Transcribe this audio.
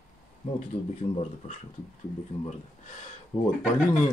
Ну, вот тут бакенбарды пошли, тут бакенбарды. Вот, по линии.